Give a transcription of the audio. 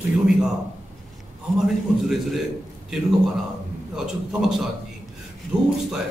読みがあまりにもずれずれてるのかな。だからちょっと玉木さんにどう伝え